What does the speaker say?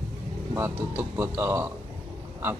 4 tutup botol.